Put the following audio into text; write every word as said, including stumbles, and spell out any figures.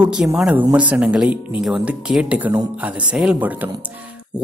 ஆரோக்கியமான விமர்சனங்களை நீங்கள் வந்து கேட்டுக்கணும், அதை செயல்படுத்தணும்.